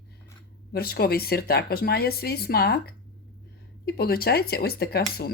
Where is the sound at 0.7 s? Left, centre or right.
Left.